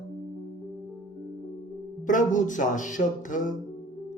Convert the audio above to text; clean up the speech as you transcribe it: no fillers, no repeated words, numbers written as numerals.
प्रभूचा शब्द.